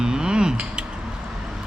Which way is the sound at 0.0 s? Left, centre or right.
Centre.